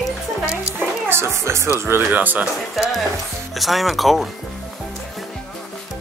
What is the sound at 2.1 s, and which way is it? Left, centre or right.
Speech, right.